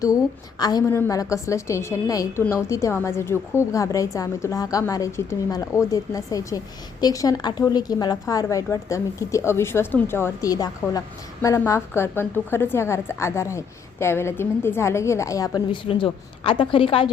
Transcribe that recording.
तू आहे म्हणून मला कसलंच टेन्शन नाही. तू नव्हती तेव्हा माझा जीव खूप घाबरायचा. मी तुला हाका मारायची, तुम्ही मला ओ देत नसायचे. ते क्षण आठवले की मला फार वाईट वाटतं. मी किती अविश्वास तुमच्यावरती दाखवला. मला माफ कर, पण तू खरंच या घराचा आधार आहे. त्यावेळेला ती म्हणते, झालं गेलं आई, आपण विसरून जाऊ. आता खरी काळजी.